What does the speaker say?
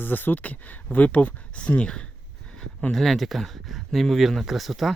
За сутки випав сніг. Вон гляньте, яка неймовірна красота.